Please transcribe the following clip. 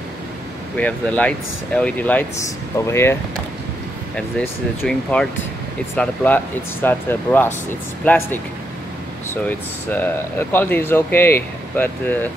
We have the lights, LED lights over here, and this is the drain part. It's not a brass, it's plastic. So it's the quality is okay, but.